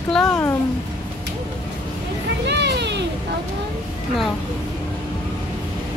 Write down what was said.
Clam. No.